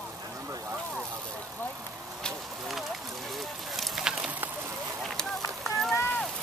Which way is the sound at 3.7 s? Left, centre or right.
Centre.